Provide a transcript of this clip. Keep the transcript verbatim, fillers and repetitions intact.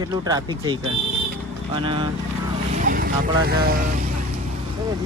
કેટલું ટ્રાફિક છે ઈ અને આપણા.